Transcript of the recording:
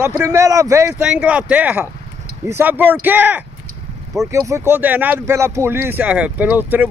A primeira vez na Inglaterra. E sabe por quê? Porque eu fui condenado pela polícia, pelo